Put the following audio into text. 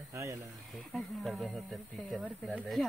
Ah, ya la. Tal vez no te pique la leche.